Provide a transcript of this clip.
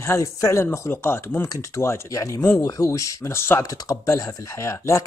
هذه فعلا مخلوقات وممكن تتواجد، يعني مو وحوش من الصعب تتقبلها في الحياة، لكن.